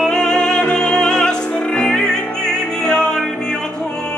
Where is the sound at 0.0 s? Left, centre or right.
Centre.